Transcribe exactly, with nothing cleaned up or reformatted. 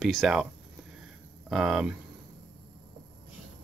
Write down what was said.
Peace out. Um,